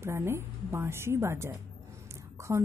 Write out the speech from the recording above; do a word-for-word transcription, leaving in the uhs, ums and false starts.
প্রাণে বাঁশি বাজায়।